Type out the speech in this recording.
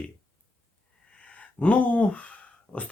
Ну,